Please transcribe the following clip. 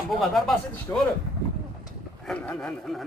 Bu kadar basit işte oğlum.